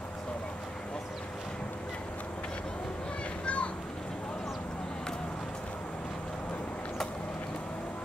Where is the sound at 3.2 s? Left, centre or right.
Left.